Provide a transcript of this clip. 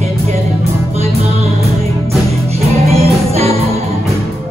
Can't get him off my mind. Ain't it sad?